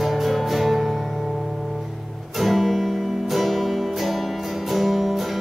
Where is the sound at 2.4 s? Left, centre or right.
Centre.